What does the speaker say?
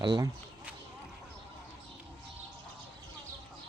Lang.